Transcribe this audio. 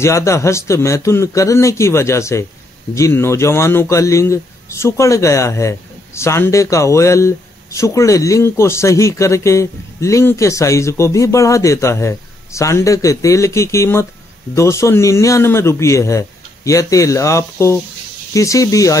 ज्यादा हस्त मैथुन करने की वजह से जिन नौजवानों का लिंग सुकड़ गया है, सांडे का ऑयल सुकड़े लिंग को सही करके लिंग के साइज को भी बढ़ा देता है। सांडे के तेल की कीमत 299 रुपये है। यह तेल आपको किसी भी।